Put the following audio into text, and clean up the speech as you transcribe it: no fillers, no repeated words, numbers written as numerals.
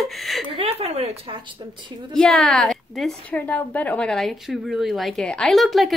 You're gonna find a way to attach them to the spider. This turned out better. Oh my god, I actually really like it. I look like a